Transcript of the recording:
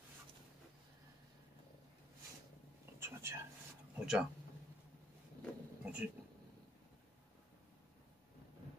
ちょっと待って。もちゃん。もち。